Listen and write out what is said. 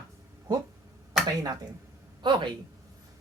Hoop, patayin natin. Okay.